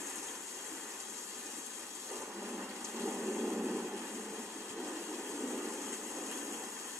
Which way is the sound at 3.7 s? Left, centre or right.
Centre.